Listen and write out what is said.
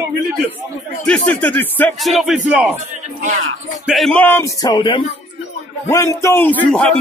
Religious. This is the deception of Islam. The Imams tell them, when those who have